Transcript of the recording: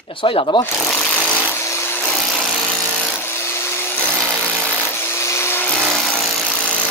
É só ir lá, tá bom?